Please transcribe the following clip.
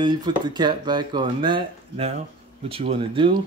You put the cap back on that. Now, what you want to do